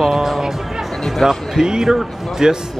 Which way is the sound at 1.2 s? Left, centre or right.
Centre.